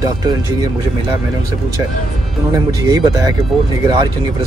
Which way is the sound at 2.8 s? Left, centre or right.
Centre.